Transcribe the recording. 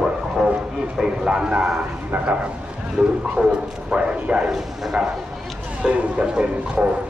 โคมยี่เป็งล้านนานะครับ หรือโคมแขวนใหญ่นะครับ ซึ่งจะเป็นโคม